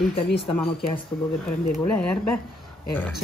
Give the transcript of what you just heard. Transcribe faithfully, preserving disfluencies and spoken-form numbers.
L'intervista mi hanno chiesto dove prendevo le erbe. Eh.